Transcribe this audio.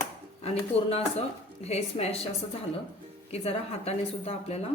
आणि पूर्ण असं हे स्मॅश असं झालं की जरा हाताने सुद्धा आपल्याला.